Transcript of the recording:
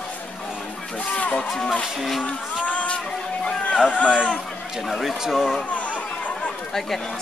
Press cutting machines. I have my generator. Okay.